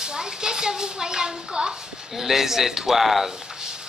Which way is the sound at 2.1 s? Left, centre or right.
Centre.